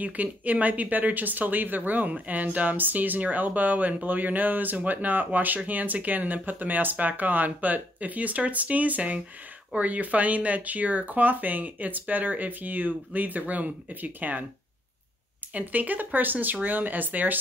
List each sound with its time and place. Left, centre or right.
0.0 s speech: right
15.5 s speech: right